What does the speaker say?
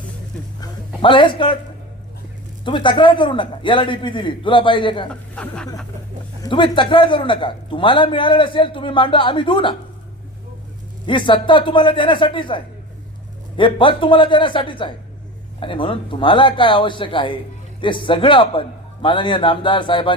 मला हेच कळत नाही. तुम्ही तक्रार करू नका, याला डीपी दिली, तुला पाहिजे का? तुम्ही तक्रार करू नका. तुम्हाला मिळालं असेल, तुम्ही मांडा, आम्ही देऊ ना. ही सत्ता तुम्हाला देण्यासाठीच आहे, हे पद तुम्हाला देण्यासाठीच आहे. आणि म्हणून तुम्हाला काय आवश्यक आहे ते सगळं आपण माननीय नामदार साहेबांनी.